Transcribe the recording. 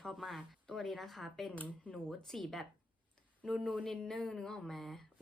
ชอบมาก ตัวนี้นะคะเป็นนูดสีแบบ นูนนูนิดนึงนึกออกไหม?